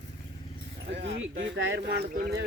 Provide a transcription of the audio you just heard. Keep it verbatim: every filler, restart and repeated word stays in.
ఈ టైర్ మండుతుంది.